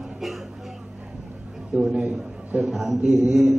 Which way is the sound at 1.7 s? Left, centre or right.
Centre.